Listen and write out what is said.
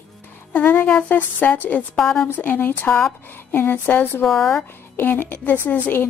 And then I got this set. It's bottoms and a top, and it says Roar, and this is a